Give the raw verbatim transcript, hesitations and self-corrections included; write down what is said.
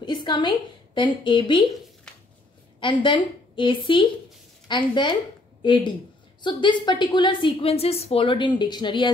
Is coming, then A B and then A C and then A D. So this particular sequence is followed in dictionary.